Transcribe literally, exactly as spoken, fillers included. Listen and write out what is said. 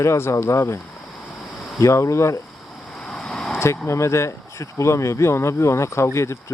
Azaldı abi. Yavrular tek memede süt bulamıyor. Bir ona bir ona kavga edip duruyor.